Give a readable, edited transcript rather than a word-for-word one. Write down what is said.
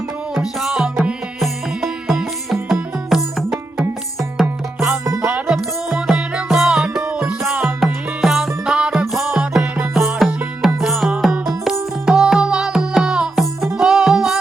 মানুষ আমি, আন্ধারপুরীর মানুষ আমি, আন্ধার ঘরের বাসিন্দা। ও আল্লাহ, ও।